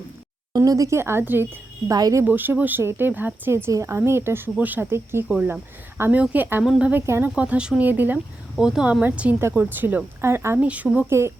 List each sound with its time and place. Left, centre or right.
0.5 s a woman's voice: right
1.9 s speech: right
2.2 s speech: right
3.5 s a woman's voice: right; by 7.0 s centre
7.0 s a woman's voice: right
7.3 s speech: centre
8.5 s speech: centre; by 10.6 s right
10.6 s speech: centre
11.1 s a woman's voice: right